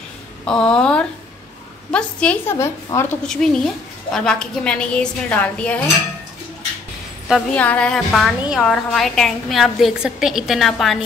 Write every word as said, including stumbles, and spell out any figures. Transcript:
और बस यही सब है, और तो कुछ भी नहीं है। और बाकी के मैंने ये इसमें डाल दिया है। तभी आ रहा है पानी और हमारे टैंक में आप देख सकते हैं इतना पानी।